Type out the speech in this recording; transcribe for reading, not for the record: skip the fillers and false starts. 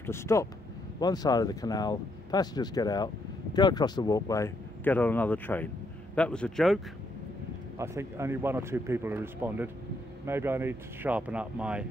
To stop one side of the canal, passengers get out, go across the walkway, get on another train. That was a joke. I think only one or two people have responded. Maybe I need to sharpen up my